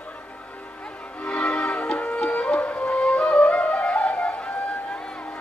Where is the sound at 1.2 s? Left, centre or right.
Centre.